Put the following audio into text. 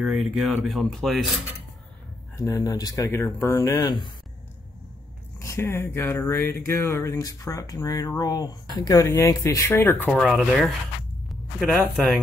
Ready to go, it'll be held in place. And then I just gotta get her burned in. Okay, I got her ready to go. Everything's prepped and ready to roll. I go to yank the Schrader core out of there. Look at that thing.